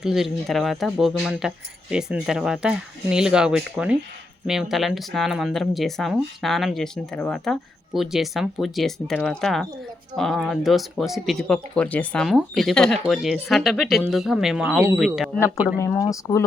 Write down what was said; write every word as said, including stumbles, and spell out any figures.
తిరిగిన తర్వాత భోగి మంట వేసిన తర్వాత నీళ్ళు కాగబెట్టుకొని మేము తలంటు స్నానం అందరం చేసాము. స్నానం చేసిన తర్వాత పూజ చేసాము. పూజ చేసిన తర్వాత దోశ పోసి పిదిపప్పు కూర చేసాము. పిదిపప్పు కూర చేసి ముందుగా మేము ఆవుకు పెట్టాము. చిన్నప్పుడు మేము స్కూల్.